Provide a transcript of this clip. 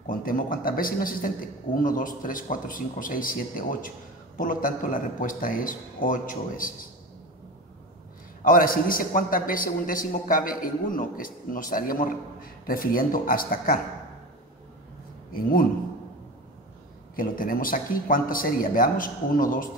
Contemos cuántas veces, mi asistente. 1, 2, 3, 4, 5, 6, 7, 8. Por lo tanto, la respuesta es 8 veces. Ahora, si dice cuántas veces un décimo cabe en 1, que nos estaríamos refiriendo hasta acá, en 1, que lo tenemos aquí, ¿cuántas sería? Veamos, 1, 2,